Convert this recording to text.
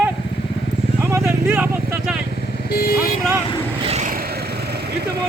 আমাদের নিরাপত্তা চাই। আমরা ইতিমধ্যে।